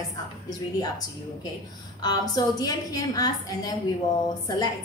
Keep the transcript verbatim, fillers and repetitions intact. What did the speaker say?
Up. It's really up to you, okay? Um, so D M P M us and then we will select.